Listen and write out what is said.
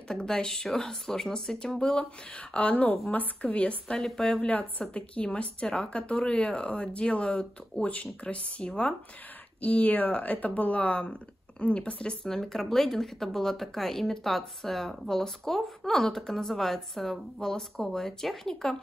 Тогда еще сложно с этим было. Но в Москве стали появляться такие мастера, которые делают очень красиво. И это была непосредственно микроблейдинг, это была такая имитация волосков, ну, она так и называется, волосковая техника.